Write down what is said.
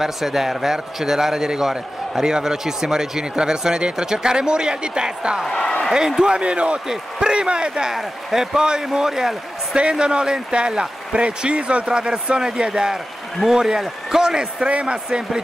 Verso Eder, vertice dell'area di rigore, arriva velocissimo Regini, traversone dentro, a cercare Muriel di testa e in 2 minuti prima Eder e poi Muriel stendono Lentella, preciso il traversone di Eder, Muriel con estrema semplicità.